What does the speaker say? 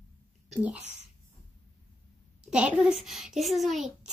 Yes. This is only.